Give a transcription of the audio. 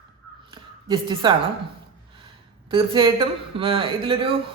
ജസ്റ്റിസാണ്. തീർച്ചയായിട്ടും ഇതിലൊരു